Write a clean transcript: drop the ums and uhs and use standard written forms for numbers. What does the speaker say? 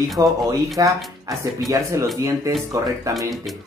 Hijo o hija a cepillarse los dientes correctamente.